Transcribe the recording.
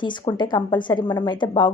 తీసుకుంటే కంపల్సరీ మనమైతే బాగు.